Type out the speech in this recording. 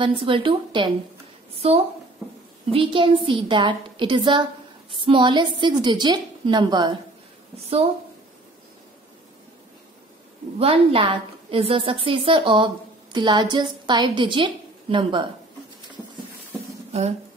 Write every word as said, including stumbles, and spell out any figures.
one is equal to ten. So we can see that it is a smallest six digit number. So one lakh is the successor of the largest five digit number. Uh,